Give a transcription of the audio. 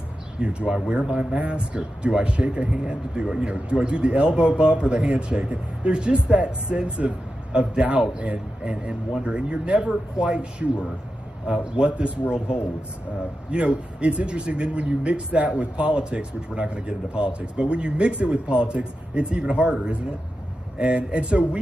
You know, do I wear my mask or do I shake a hand? Do I do the elbow bump or the handshake? And there's just that sense of doubt and wonder, and you're never quite sure what this world holds. You know, it's interesting then when you mix that with politics, which we're not going to get into politics, but when you mix it with politics, it's even harder, isn't it? And so we